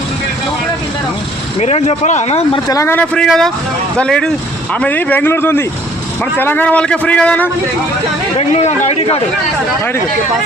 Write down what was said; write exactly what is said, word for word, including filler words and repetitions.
మీరేం చెప్పరా అన్న? మన తెలంగాణ ఫ్రీ కదా. The lady ఆమెది బెంగళూరుది ఉంది. మన తెలంగాణ వాళ్ళకే ఫ్రీ కదా అన్న. బెంగళూరు అంటే I D card, I D card.